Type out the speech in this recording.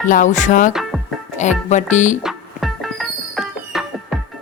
লাউ শাক এক বাটি।